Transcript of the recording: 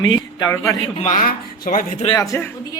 আমি, তারপরে মা, সবাই ভেতরে আছে।